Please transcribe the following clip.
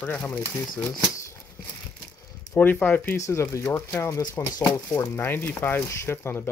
Forgot how many pieces. 45 pieces of the Yorktowne. This one sold for 95 shipped on the